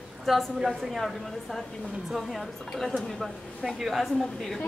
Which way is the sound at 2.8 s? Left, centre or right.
Centre.